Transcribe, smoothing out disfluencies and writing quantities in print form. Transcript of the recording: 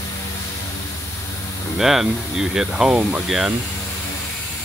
And then you hit home again.